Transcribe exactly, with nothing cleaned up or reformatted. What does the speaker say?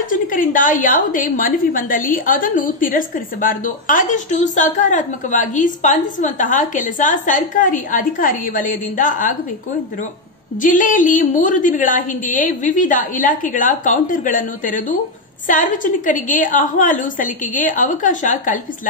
ಸಾರ್ವಜನಿಕರಿಂದ ಯಾವುದೇ ಮನವಿ ಬಂದಲ್ಲಿ ಅದನ್ನು ತಿರಸ್ಕರಿಸಬಾರದು. ಆದಷ್ಟು ಸಕಾರಾತ್ಮಕವಾಗಿ ಸ್ಪಂದಿಸುವಂತಹ ಕೆಲಸ ಸರ್ಕಾರಿ ಅಧಿಕಾರಿ ವಲಯದಿಂದ ಆಗಬೇಕು ಎಂದರು. ಜಿಲ್ಲೆಯಲ್ಲಿ ಮೂರು ದಿನಗಳ ಹಿಂದೆಯೇ ವಿವಿಧ ಇಲಾಖೆಗಳ ಕೌಂಟರ್ಗಳನ್ನು ತೆರೆದು ಸಾರ್ವಜನಿಕರಿಗೆ ಅಹವಾಲು ಸಲ್ಲಿಕೆಗೆ ಅವಕಾಶ ಕಲ್ಪಿಸಲಾಗಿದೆ.